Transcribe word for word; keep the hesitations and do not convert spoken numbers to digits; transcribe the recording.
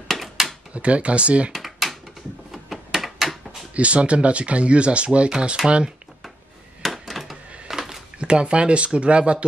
Okay, you can see it's something that you can use as well. You can find you can find a screwdriver to.